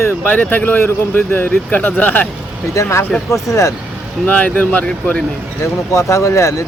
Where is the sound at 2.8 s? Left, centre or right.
Left.